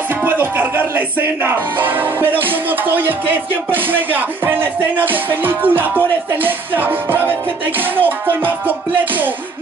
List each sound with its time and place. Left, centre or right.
0.2 s music: right